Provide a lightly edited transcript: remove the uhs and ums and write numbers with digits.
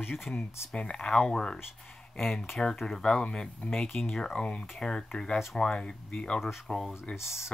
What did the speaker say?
You can spend hours in character development making your own character. That's why the Elder Scrolls is